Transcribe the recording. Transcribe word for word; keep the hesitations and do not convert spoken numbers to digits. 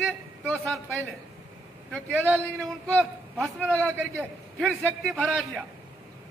दो साल पहले जो केदारलिंग ने उनको भस्म लगा करके फिर शक्ति भरा दिया।